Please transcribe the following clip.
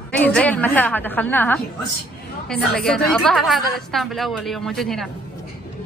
هي زي المتاهة دخلناها، هنا لقينا الظاهر هذا ال stamp الأول اللي موجود هنا.